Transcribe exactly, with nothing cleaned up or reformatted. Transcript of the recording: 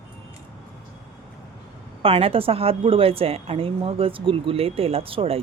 पाण्यात असा हात बुडवायचा आहे आणि मगच गुलगुले तेलात सोडायचे.